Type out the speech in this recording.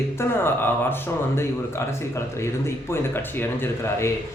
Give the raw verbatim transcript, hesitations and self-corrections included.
இத்தனை வருஷம் வந்து இவருக்கு அரசியல் களத்தில் இருந்து இப்போ இந்த கட்சி இணைஞ்சிருக்கிறாரே.